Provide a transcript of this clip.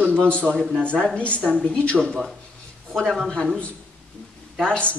عنوان صاحب نظر نیستم، به هیچ عنوان. خودم هم هنوز درس.